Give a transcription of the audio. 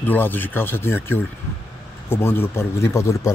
Do lado de cá você tem aqui o comando do limpador de